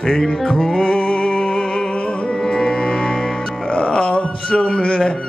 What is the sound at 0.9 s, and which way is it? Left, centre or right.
Music, left.